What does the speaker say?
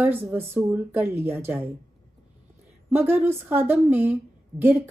कर्ज वसूल कर लिया जाए। मगर उस खादम ने गिर।